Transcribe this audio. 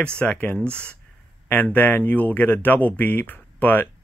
Seconds, and then you will get a double beep, but